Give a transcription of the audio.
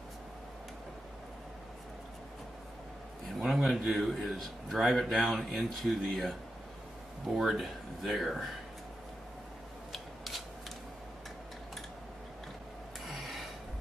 And what I'm going to do is drive it down into the board there.